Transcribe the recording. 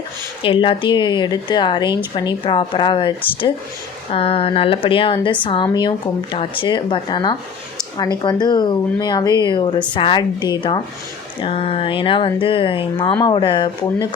எல்லாத்தையும் எடுத்து அரேஞ்ச் பண்ணி ப்ராப்பராக வச்சுட்டு நல்லபடியாக வந்து சாமியும் கும்பிட்டாச்சு. பட் ஆனால் அன்றைக்கி வந்து உண்மையாகவே ஒரு சேட் டே தான். ஏன்னா வந்து என் மாமாவோட பொண்ணுக்கு.